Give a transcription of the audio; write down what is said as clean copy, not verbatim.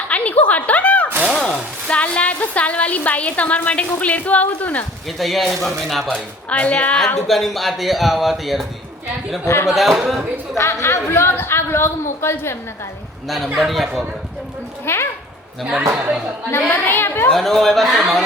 આ નિકુ હતો ને. હા. સાલ લાયા તો સાલવાલી બાઈએ તમારા માટે કોક લેતું આવું તું ને. એ તૈયાર હતી પણ મેં ના પાડી. અલ્યા. આ દુકાનની આ તૈયાર આવવા તૈયાર હતી. એને ફોટો બતાવ્યો. આ વ્લોગ મોકલજો એમને કાલે. ના, નંબર નહીં આપો આપણે. હે? નંબર નહીં આપવાનો. નંબર નહીં આપ્યો? ના, નો, એ વાત છે, મારો.